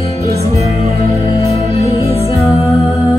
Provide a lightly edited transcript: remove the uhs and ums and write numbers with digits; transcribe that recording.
Is when he's on.